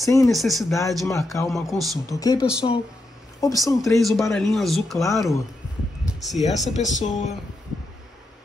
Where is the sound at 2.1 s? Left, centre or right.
Centre.